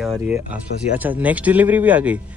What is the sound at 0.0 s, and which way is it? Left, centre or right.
Speech, centre.